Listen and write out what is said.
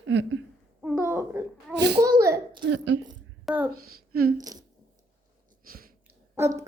Добре. Ніколи? М-м. А,